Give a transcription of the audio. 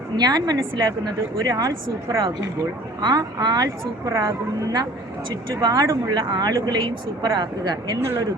ഞാൻ മനസ്സിലാക്കുന്നത്, ഒരാൾ സൂപ്പറാകുമ്പോൾ ആ ആൾ സൂപ്പറാകുന്ന ചുറ്റുപാടുമുള്ള ആളുകളെയും സൂപ്പറാക്കുക എന്നുള്ളൊരു.